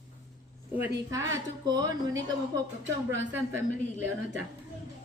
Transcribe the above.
สวัสดีค่ะทุกคนวันนี้ก็มาพบกับช่อง Bronson Family อีกแล้วเนาะจ๊ะ